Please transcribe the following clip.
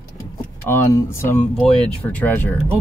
On some voyage for treasure. Oh,